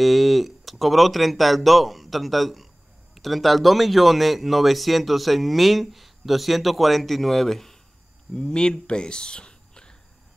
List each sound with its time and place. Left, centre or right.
0.0 s speech: centre